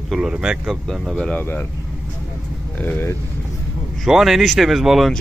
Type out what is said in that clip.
Turları Mek kaptanla beraber. Evet. Şu an eniştemiz balığın.